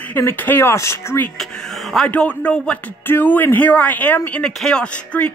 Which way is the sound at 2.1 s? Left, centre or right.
Centre.